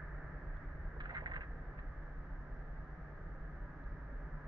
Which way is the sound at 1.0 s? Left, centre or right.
Right.